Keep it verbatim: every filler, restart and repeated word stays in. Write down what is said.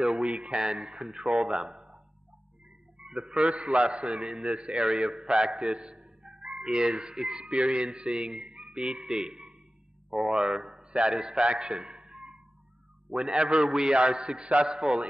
Till we can control them. The first lesson in this area of practice is experiencing piti, or satisfaction. Whenever we are successful.